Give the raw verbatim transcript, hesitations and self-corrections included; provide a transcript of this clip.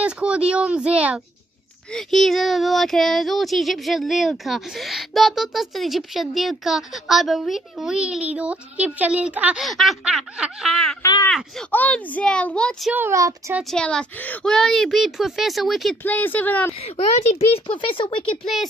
Is called the Onzel. He's uh, like a naughty Egyptian Lilka. No, not just an Egyptian Lilka. I'm a really, really naughty Egyptian Lilka. Onzel, what's your up to tell us? We already beat Professor Wicked Player seven. Um, we already beat Professor Wicked Player.